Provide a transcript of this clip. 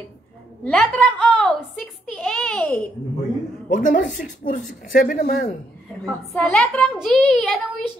Letrang O, 68. Wag naman 6, 4, 6, 7 naman. Sa letrang G, anong wish?